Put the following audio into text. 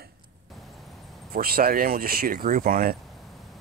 If we're sighted in, we'll just shoot a group on it.